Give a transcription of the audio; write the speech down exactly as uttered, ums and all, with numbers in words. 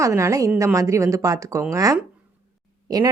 அதனால் இந்த மாதிரி வந்து பார்த்துக்கோங்க. என்ன.